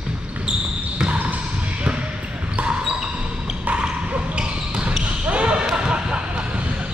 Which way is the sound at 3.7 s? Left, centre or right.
Right.